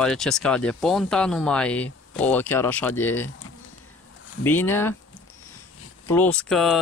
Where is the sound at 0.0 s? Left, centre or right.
Centre.